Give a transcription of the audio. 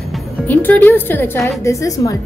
Introduce to the child this is